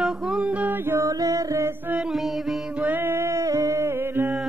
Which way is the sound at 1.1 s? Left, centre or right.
Right.